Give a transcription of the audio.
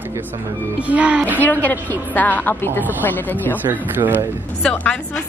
To get some of these. Yeah. If you don't get a pizza, I'll be disappointed in you. These are good. So I'm supposed